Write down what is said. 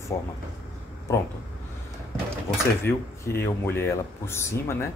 Forma. Pronto. Você viu que eu molhei ela por cima, né?